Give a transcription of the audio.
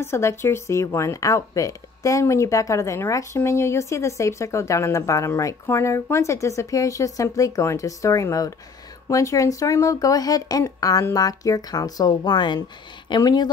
Select your C1 outfit. Then when you back out of the interaction menu, you'll see the save circle down in the bottom right corner. Once it disappears, just simply go into story mode. Once you're in story mode, go ahead and unlock your console 1. And when you